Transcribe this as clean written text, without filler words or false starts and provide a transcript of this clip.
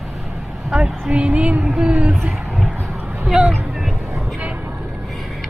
Artvin'in kızı yandı.